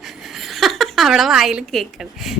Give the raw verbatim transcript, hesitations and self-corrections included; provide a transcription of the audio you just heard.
അവിടെ വായിൽ കേൾക്കണം.